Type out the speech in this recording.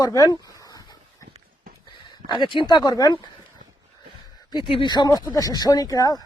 করবেন, আগে চিন্তা করবেন, পৃথিবীর সমস্ত দেশের সৈনিকরা।